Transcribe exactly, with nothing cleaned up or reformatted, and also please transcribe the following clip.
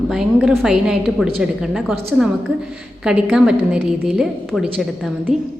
ഭയങ്കര ഫൈനായിട്ട് പൊടിച്ചെടുക്കണ്ട, കുറച്ച് നമുക്ക് കടിക്കാൻ പറ്റുന്ന രീതിയിൽ പൊടിച്ചെടുത്താൽ മതി.